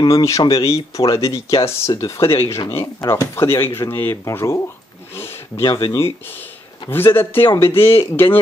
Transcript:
Momi Chambéry pour la dédicace de Frédéric Genet. Alors Frédéric Genet, bonjour. Bonjour. Bienvenue. Vous adaptez en BD Gagner